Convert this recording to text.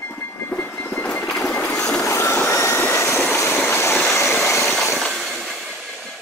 (no speech)